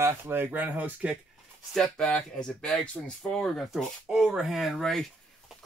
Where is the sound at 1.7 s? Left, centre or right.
Centre.